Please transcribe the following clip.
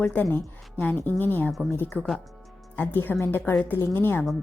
തന്നെ ഞാൻ ഇങ്ങനെയാകും ഇരിക്കുക. അദ്ദേഹം എന്റെ കഴുത്തിൽ ഇങ്ങനെയാകും.